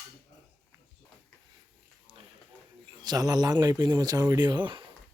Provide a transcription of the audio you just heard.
చాలా లాంగ్ అయిపోయింది మచ్చా వీడియో.